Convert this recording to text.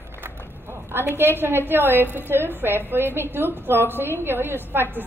Annika Eklund heter jag, är kulturchef och i mitt uppdrag så ingår just faktiskt.